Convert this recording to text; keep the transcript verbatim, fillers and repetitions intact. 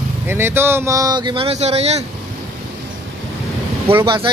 Ini tuh mau gimana suaranya? Full bass.